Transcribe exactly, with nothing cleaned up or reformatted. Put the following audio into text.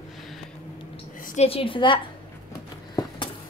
Stay tuned for that.